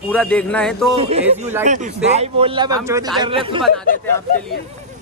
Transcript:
पूरा देखना है तो as you like to से भाई बोल रहा है, टाइम लैप्स बना देते हैं आपके लिए।